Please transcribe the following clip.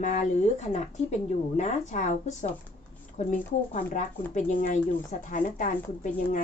มาหรือขณะที่เป็นอยู่นะ ชาวพฤษภ คนมีคู่ความรักคุณเป็นยังไงอยู่สถานการณ์คุณเป็นยังไง